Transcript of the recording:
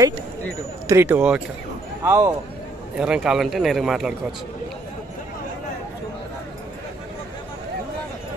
832. Okay. ఎవరైనా కావాలంటే నేరుగా మాట్లాడుకోవచ్చు.